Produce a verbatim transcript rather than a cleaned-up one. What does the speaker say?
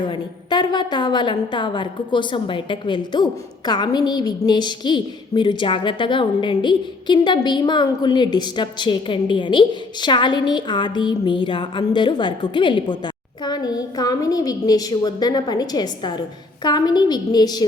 అని. తర్వాత వాళ్ళంతా వర్క్ కోసం బయటకు వెళ్తూ కామిని విఘ్నేష్కి మీరు జాగ్రత్తగా ఉండండి, కింద భీమా అంకుల్ని డిస్టర్బ్ చేయకండి అని శాలిని, ఆది, మీరా అందరూ వర్క్కి వెళ్ళిపోతారు. కానీ కామిని విఘ్నేష్ వద్దన్న పని చేస్తారు. కామిని విఘ్నేష్.